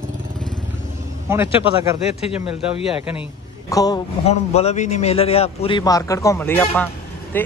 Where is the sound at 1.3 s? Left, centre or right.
Centre.